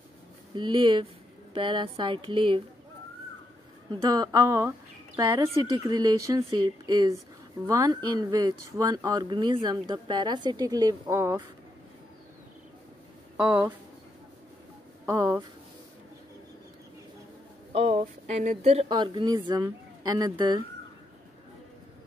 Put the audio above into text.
Live, parasite live. A parasitic relationship is one in which one organism, the parasitic live of another organism, another.